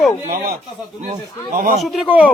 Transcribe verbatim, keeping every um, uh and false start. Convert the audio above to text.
ওষুধ কো।